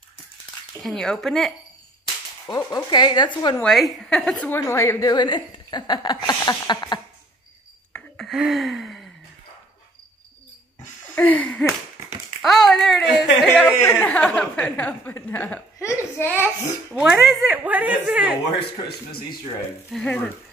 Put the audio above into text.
Can you open it? Oh, okay. That's one way. That's one way of doing it. Oh, there it is. It opened up and opened up. Who's this? What is it? What is it? The worst Christmas Easter egg ever.